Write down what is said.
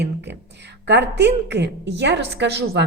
Картинки я розкажу вам.